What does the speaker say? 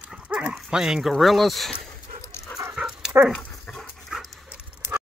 Playing gorillas.